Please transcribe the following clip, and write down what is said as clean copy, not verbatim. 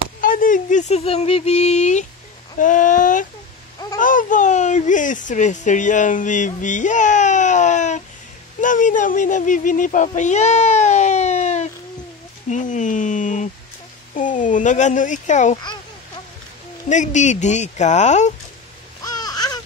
Ano yung gusto sa bibi? Ah? Aba, stresser yan, bibi. Yeah! Nami-nami na bibi ni Papa, yeah! Oo, nag-ano ikaw? Nagdidi ikaw?